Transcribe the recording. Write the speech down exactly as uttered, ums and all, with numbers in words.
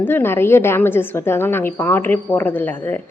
வந்து நிறைய டேமேஜஸ் வருது. அதனால் நாங்கள் இப்போ ஆர்டரே போடுறதில்ல அது.